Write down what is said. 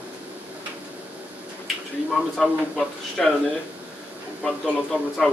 Czyli mamy cały układ szczelny, układ dolotowy cały.